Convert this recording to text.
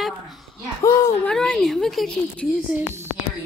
Oh, why do I never get to do this?